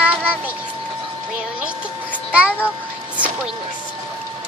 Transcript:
Nada de esto, pero en este costado es buenísimo.